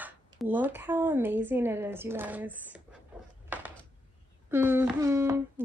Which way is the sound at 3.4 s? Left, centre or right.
Centre.